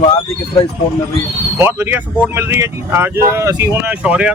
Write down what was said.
پریوار دی کس طرح سپورٹ مل رہی ہے؟ بہت ودھیا سپورٹ مل رہی ہے جی۔ اج اسیں ہن شوریا۔